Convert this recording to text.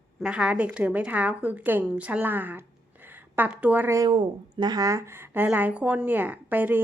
นะคะ เด็กถือไม้เท้าคือเก่งฉลาด ปรับตัวเร็วนะคะ หลายๆคนเนี่ยไปเรียน